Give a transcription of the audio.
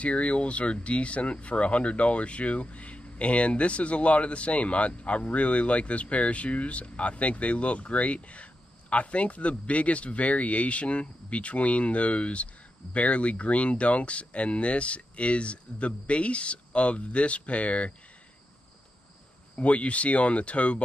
Materials are decent for a $100 shoe, and this is a lot of the same. I really like this pair of shoes. I think they look great. I think the biggest variation between those Barely Green Dunks and this is the base of this pair. What you see on the toe